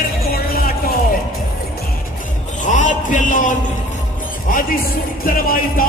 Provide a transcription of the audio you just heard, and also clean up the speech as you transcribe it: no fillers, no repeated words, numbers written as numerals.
കൊള്ളാട്ടോ. ആദ്യ ലോൺ അതിസുന്ദരമായി.